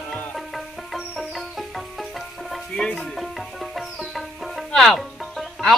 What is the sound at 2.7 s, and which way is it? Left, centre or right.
Music, centre.